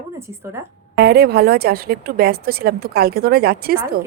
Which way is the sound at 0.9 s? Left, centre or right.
Right.